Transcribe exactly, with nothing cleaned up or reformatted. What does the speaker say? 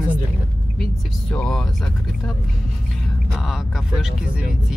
Стоят. Видите, все закрыто. А, кафешки, заведения.